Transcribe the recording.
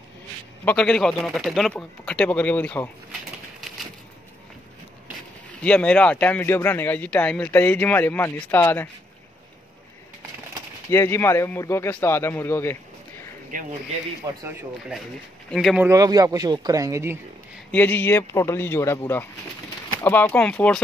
पकड़ के दिखाओ दोनों इकट्ठे, दोनों इकट्ठे पकड़ के दिखाओ जी। मेरा हर टाइम वीडियो बनाने का जी टाइम मिलता है। ये जी हमारे मानी उस्ताद हैं, ये जी हमारे मुर्गों के उस्ताद हैं, मुर्गों के। इनके मुर्गे भी परसों शौक कराएंगे। इनके मुर्गों का भी आपको शौक कराएंगे जी। ये जी ये टोटली जोड़ा पूरा। अब आपको हम फोर्स।